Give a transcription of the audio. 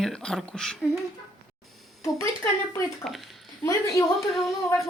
Аркуш. Попытка не пытка. Ми його перевернули вверх.